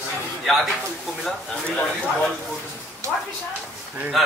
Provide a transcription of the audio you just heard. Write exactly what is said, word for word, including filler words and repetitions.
याद ही को मिला? What, Vishal?